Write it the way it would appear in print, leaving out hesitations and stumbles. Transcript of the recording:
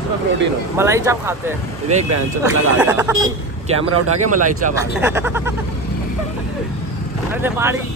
Protein हो। मलाई चाप खाते हैं। देख बहन चोद लगा गया। कैमरा उठा के मलाई चाप आ गया। अरे।